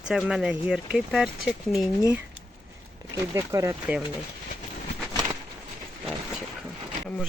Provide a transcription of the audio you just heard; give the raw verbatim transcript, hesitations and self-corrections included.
Це в мене гіркий перчик, міні, такий декоративний перчик. Там уже.